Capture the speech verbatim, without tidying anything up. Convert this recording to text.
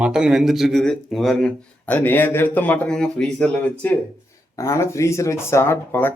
Mutton வெந்துட்டு இருக்குது. இங்கே பாருங்க, அது நேற்று எடுத்த மட்டனுங்க ஃப்ரீசரில் வச்சு. நான்லாம் ஃப்ரீசர் வச்சு சாப்பிட்டு பழக்கம்.